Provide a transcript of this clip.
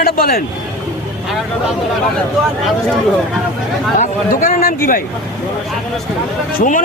বলেন, দোকানের নাম কি ভাই? সুমন।